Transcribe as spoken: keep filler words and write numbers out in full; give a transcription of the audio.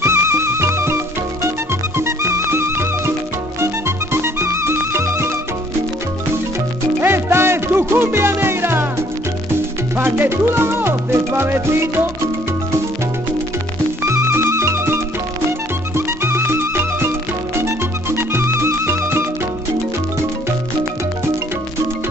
Esta es tu cumbia negra, pa' que tú la goces suavecito.